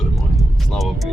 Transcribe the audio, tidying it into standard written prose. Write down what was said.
Перемоги. Слава Україні!